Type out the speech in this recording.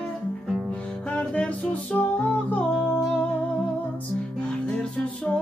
Arder sus ojos, arder sus ojos.